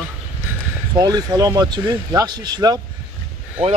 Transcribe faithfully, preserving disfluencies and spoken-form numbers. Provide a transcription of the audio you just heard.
Sog'lik, salomatchilik, yaxshi ishlab.